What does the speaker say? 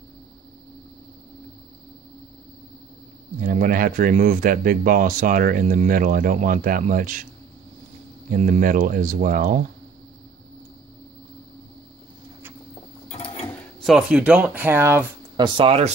And I'm going to have to remove that big ball of solder in the middle. I don't want that much in the middle as well. So if you don't have a solder